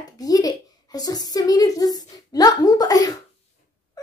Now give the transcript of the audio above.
كبيرة. هالشخص يسميني لا مو بقرة.